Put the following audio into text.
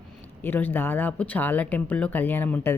ఈరోజు దాదాపు చాలా టెంపుల్లో కళ్యాణం ఉంటుంది.